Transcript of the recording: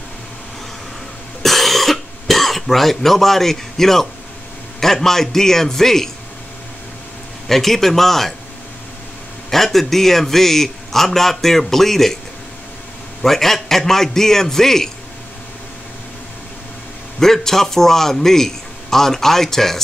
Right? Nobody, you know, at my DMV, and keep in mind, at the DMV, I'm not there bleeding. Right? At my DMV, they're tougher on me on eye tests.